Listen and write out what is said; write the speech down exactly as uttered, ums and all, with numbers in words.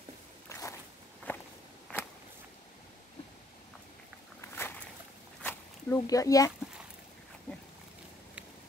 ลูกเยอะแยะ